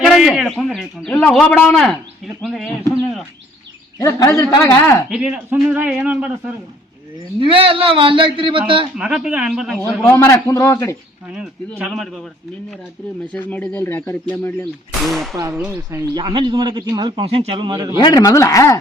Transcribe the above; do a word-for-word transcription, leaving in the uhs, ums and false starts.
ಇಲ್ಲ, ಕುಂದ್ರಿ, ಕುಂದ್ರಿ. ಇಲ್ಲ, ಹೋಗ್ಬಿಡ ಅವನ. ಇಲ್ಲ, ಕುಂದ್ರಿ, ಸುಮ್ಮನೆ. ಇಲ್ಲ, ಕಳಿಸ್ರಿ ತಳಗ. ಇಲ್ಲ ಇಲ್ಲ, ಸುಮ್ಮನೆ, ಏನು ಅನ್ಬೇಡ ಸರ್. ನೀವೇ ಎಲ್ಲ ಅಲ್ಲಿ ಆಗ್ತೀರಿ ಮತ್ತೆ. ಮಗ ಪಿಗ ಅನ್ಬಾರ್ದು. ಹೋಗ್ಬಿಡೋ ಮರ, ಕುಂದ್ರ ಹೋಗ ಕಡೆ. ಚಾಲು ಮಾಡಿ ಬಾಬಾ. ನಿನ್ನೆ ರಾತ್ರಿ ಮೆಸೇಜ್ ಮಾಡಿದಲ್ರಿ, ಯಾಕ ರಿಪ್ಲೈ ಮಾಡ್ಲಿಲ್ಲ? ಏ ಅಪ್ಪ, ಅದು ಸ- ಆಮೇಲೆ ಇದು ಮಾಡಕತ್ತಿ, ಮೊದಲು ಫಂಕ್ಷನ್ ಚಾಲು ಮಾಡೋದು. ಹೇಳ್ರಿ ಮೊದಲ.